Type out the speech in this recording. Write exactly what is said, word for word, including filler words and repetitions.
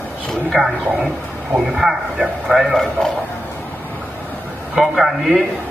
ศูนย์กลางของภูมิภาคอย่างไร้รอยต่อ โครงการนี้